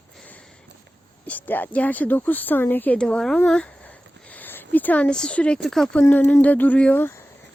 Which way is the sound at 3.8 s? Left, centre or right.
Left.